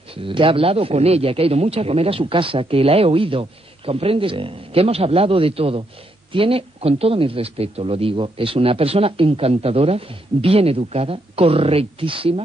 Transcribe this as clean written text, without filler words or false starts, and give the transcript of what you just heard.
Que he hablado con ella, que ha ido mucho a comer a su casa, que la he oído, ¿comprendes? Que hemos hablado de todo. Tiene, con todo mi respeto lo digo, es una persona encantadora, bien educada, correctísima.